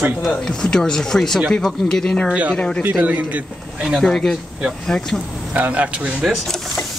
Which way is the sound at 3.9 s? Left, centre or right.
Centre.